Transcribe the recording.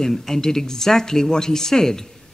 Them and did exactly what he said.